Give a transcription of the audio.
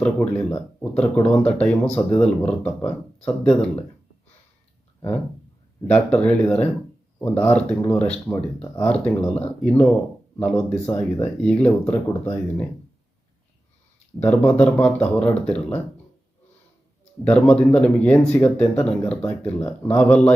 ಉತ್ತರ ಕೊಡಲಿಲ್ಲ. ಉತ್ತರ ಕೊಡುವಂಥ ಟೈಮು ಸದ್ಯದಲ್ಲಿ ಬರುತ್ತಪ್ಪ, ಸದ್ಯದಲ್ಲೇ. ಡಾಕ್ಟರ್ ಹೇಳಿದ್ದಾರೆ ಒಂದು 6 ತಿಂಗಳು ರೆಸ್ಟ್ ಮಾಡಿ ಅಂತ. 6 ತಿಂಗಳಲ್ಲ, ಇನ್ನೂ 40 ದಿವಸ ಆಗಿದೆ. ಈಗಲೇ ಉತ್ತರ ಕೊಡ್ತಾ ಇದ್ದೀನಿ. ಧರ್ಮ ಧರ್ಮ ಅಂತ ಹೋರಾಡ್ತಿರಲ್ಲ, ಧರ್ಮದಿಂದ ನಿಮಗೇನು ಸಿಗತ್ತೆ ಅಂತ ನಂಗೆ ಅರ್ಥ ಆಗ್ತಿಲ್ಲ. ನಾವೆಲ್ಲ.